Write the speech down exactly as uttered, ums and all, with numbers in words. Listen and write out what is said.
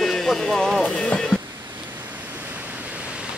버스가.